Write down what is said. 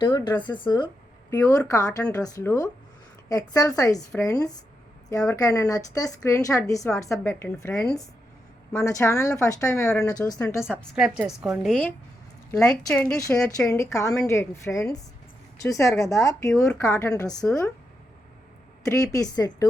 Dresses, pure cotton డ్రెస్సులు, XL size friends. ఎవరికైనా నచ్చితే స్క్రీన్ షాట్ తీసి వాట్సాప్ పెట్టండి ఫ్రెండ్స్. మన ఛానల్ని ఫస్ట్ టైం ఎవరైనా చూస్తుంటే సబ్స్క్రైబ్ చేసుకోండి, లైక్ చేయండి, షేర్ చేయండి, కామెంట్ చేయండి ఫ్రెండ్స్. చూశారు కదా, pure cotton dress, 3 piece set.